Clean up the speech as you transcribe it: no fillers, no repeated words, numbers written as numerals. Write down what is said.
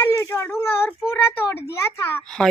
तोड़ूंगा और पूरा तोड़ दिया था।